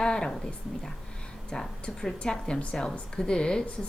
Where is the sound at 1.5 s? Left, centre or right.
Centre.